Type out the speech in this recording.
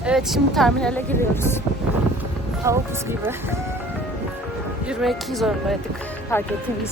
Evet, şimdi terminale giriyoruz. Hava buz gibi. Yürümek zorundaydık fark ettiğimiz.